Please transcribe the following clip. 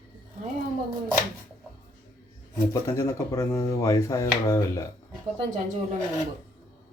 പ്രായമാകുമ്പോൾ അങ്ങ് വയസ്സ്. 35 എന്നൊക്കെ പറയുന്നത് വയസ്സായ പ്രായമല്ല. 35, 5 കൊല്ലം മുമ്പ്.